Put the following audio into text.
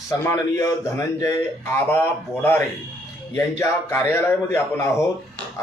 सन्माननीय धनंजय आबा बोडारे यांच्या कार्यालयामध्ये आपण आहोत.